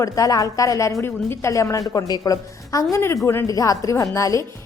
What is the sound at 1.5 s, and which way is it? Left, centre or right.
Speech, left.